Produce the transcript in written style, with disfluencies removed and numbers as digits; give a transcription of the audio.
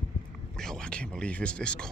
Yo, I can't believe it's